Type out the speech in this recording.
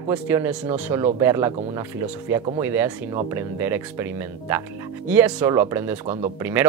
Cuestión es no solo verla como una filosofía, como idea, sino aprender a experimentarla. Y eso lo aprendes cuando primero